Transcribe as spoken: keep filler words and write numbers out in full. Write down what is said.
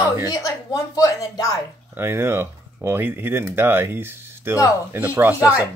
Oh, he hit like one foot and then died. I know. Well, he, he didn't die. He's still in the No, he- he got process of